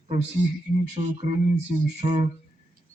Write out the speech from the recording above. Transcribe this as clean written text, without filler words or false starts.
Та всіх інших українців, що